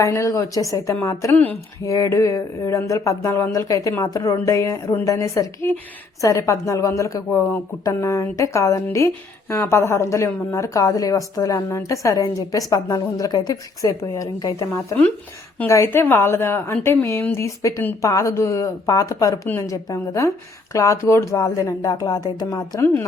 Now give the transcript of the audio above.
ఫైనల్గా వచ్చేసి అయితే మాత్రం 700 1400కి అయితే మాత్రం రెండు అనేసరికి సరే 1400కి కుట్టన్నా అంటే కాదండి 1600 ఇవ్వమన్నారు. కాదులే వస్తుందిలే అన్న అంటే సరే అని చెప్పేసి 1400కి అయితే ఫిక్స్ అయిపోయారు. ఇంకైతే మాత్రం ఇంకైతే వాళ్ళ అంటే మేము తీసి పెట్టిన పాత పరుపు ఉందని చెప్పాం కదా, క్లాత్ కూడా వాళ్ళదేనండి. ఆ క్లాత్ అయితే మాత్రం.